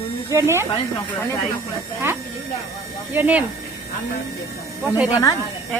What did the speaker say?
Your name? Huh? Your name? What's your name?